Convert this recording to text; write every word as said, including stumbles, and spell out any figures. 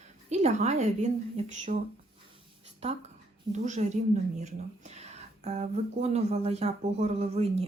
І лягає він, якщо ось так, дуже рівномірно. Виконувала я по горловині.